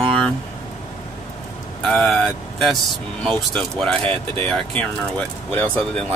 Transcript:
That's most of what I had today. I can't remember what else other than